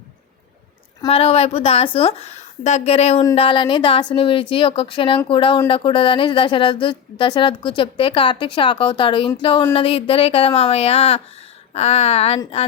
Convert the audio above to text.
మరోవైపు దాసు దగ్గరే ఉండాలని, దాసుని విడిచి ఒక్క క్షణం కూడా ఉండకూడదని దశరథ్కు చెప్తే కార్తీక్ షాక్ అవుతాడు. ఇంట్లో ఉన్నది ఇద్దరే కదా మామయ్య.